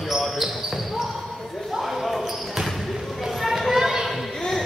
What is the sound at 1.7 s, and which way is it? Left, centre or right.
Basketball bounce, centre.